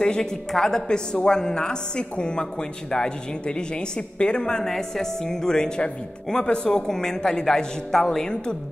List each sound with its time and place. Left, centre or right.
0.0 s a woman's voice: left